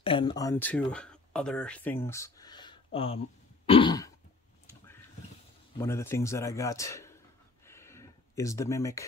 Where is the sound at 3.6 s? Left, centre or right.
Centre.